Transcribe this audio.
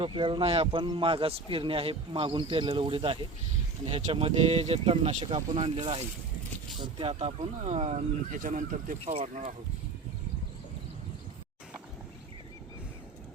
रोपलेलं नाही, आपण मागास पेरणी आहे, मागून पेरलेलं उडीद आहे. आणि ह्याच्यामध्ये जे तणनाशक आपण आणलेलं आहे तर ते आता आपण ह्याच्यानंतर ते फवारणार आहोत.